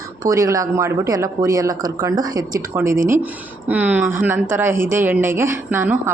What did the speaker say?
ಪೂರಿಗಳಾಗಿ ಮಾಡಿಬಿಟ್ಟು ಎಲ್ಲ ಪೂರಿ ಎಲ್ಲ ಕರ್ಕೊಂಡು ಎತ್ತಿಟ್ಕೊಂಡಿದ್ದೀನಿ. ನಂತರ ಇದೇ ಎಣ್ಣೆಗೆ ನಾನು.